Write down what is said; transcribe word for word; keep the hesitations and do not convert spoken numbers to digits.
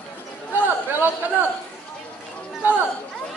Kanan, belok kanan. Kanan.